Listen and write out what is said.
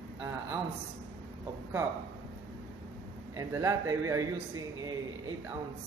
Ounce of cup. And the latte, we are using a 8 ounce.